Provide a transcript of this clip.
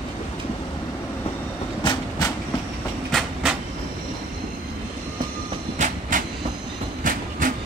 (no speech)